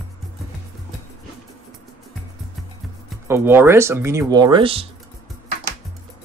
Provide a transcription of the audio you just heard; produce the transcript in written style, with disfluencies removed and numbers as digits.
A walrus, a mini walrus.